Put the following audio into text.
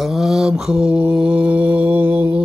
Amcho.